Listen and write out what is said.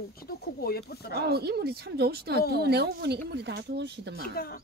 키도 크고 예뻤더라. 아우, 인물이 참 좋으시더만. 두 내오분이 인물이 다 좋으시더만. 키가.